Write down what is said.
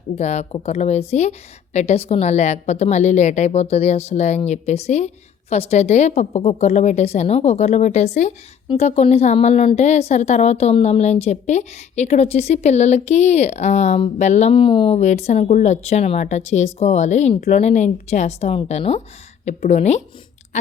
కుక్కర్లో వేసి పెట్టేసుకున్నాను. లేకపోతే మళ్ళీ లేట్ అయిపోతుంది అసలు అని చెప్పేసి ఫస్ట్ అయితే పప్పు కుక్కర్లో పెట్టేశాను. కుక్కర్లో పెట్టేసి ఇంకా కొన్ని సామాన్లు ఉంటే సరే తర్వాత తోముదాంలే అని చెప్పి ఇక్కడ వచ్చేసి పిల్లలకి బెల్లము వేరుశనగ గుళ్ళు వచ్చు అనమాట, చేసుకోవాలి. ఇంట్లోనే నేను చేస్తూ ఉంటాను ఎప్పుడూని.